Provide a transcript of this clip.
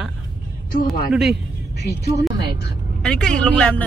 Tour droite. ดูดิ Puis tourne mètre. อันนี้ก็อีกโรงแรมหนึ่ง